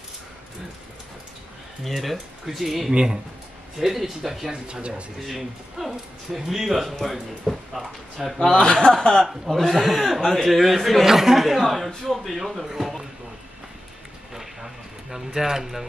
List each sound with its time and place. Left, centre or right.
1.9 s speech: centre
2.9 s speech: right
3.8 s speech: centre
4.5 s speech: right
5.2 s speech: centre
8.4 s a man's voice: centre
9.2 s speech: centre
14.3 s a sound: centre